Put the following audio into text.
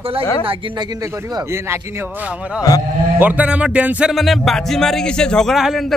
ଇଏ ନାଗିନ ନାଗିନ ରେ କରିବା। ଇଏ ନାଗିନୀ ହବ ଆମର। ବର୍ତ୍ତମାନ ଆମ ଡ୍ୟାନ୍ସର ମାନେ ବାଜି ମାରିକି ସେ ଝଗଡ଼ା ହେଲେଣି।